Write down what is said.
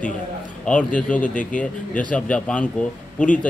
है। और देशों को देखिए, जैसे अब जापान को पूरी।